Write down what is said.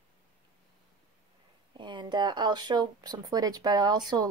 And I'll show some footage, but I'll also